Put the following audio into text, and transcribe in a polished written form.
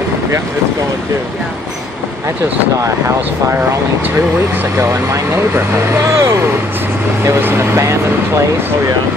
Yeah, it's going too. Yeah. I just saw a house fire only 2 weeks ago in my neighborhood. Whoa! It was an abandoned place. Oh, yeah.